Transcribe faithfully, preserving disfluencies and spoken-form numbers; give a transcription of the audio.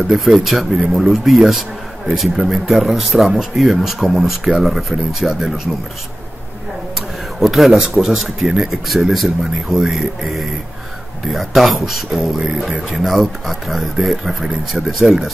De fecha, miremos los días, eh, simplemente arrastramos y vemos cómo nos queda la referencia de los números. Otra de las cosas que tiene Excel es el manejo de, eh, de atajos o de, de llenado a través de referencias de celdas.